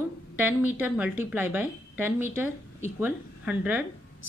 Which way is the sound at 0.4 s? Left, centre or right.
Centre.